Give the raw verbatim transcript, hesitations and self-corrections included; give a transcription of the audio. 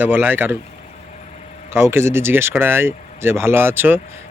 বলা হয়। কারো কাউকে যদি জিজ্ঞেস করা হয় যে ভালো আছো?